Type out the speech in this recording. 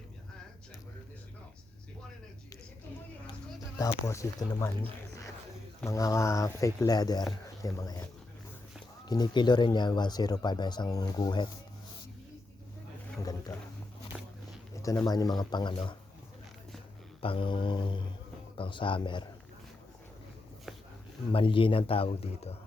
Tapos ito naman, mga fake leather, yung mga yan. Kinikilo rin yan, 105 ang isang guhit. Ang ganito. Ito naman yung mga pang ano, pang summer. Maljina ang tawag dito.